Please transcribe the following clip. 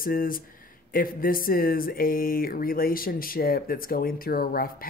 If this is a relationship that's going through a rough